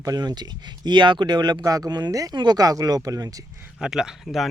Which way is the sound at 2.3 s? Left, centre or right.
Right.